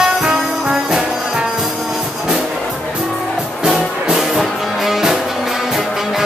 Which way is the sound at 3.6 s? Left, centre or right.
Centre.